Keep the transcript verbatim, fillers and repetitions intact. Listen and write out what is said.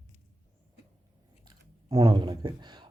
மூணாவது கணக்கு.